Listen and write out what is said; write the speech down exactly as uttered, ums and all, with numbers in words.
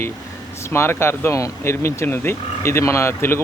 స్మారకార్థం నిర్మించినది. ఇది మన తెలుగు.